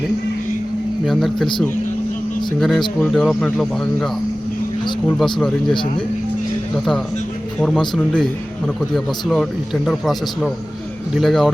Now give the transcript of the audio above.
మీ అందరికి తెలుసు, సింగరేణి స్కూల్ డెవలప్మెంట్లో భాగంగా స్కూల్ బస్సులు అరేంజ్ చేసింది. గత 4 మంత్స్ నుండి మన కొద్దిగా బస్సులో ఈ టెండర్ ప్రాసెస్లో డిలే కావడం.